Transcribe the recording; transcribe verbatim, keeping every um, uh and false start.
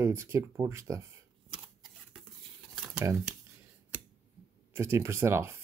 It's Kid Reporter stuff. And fifteen percent off.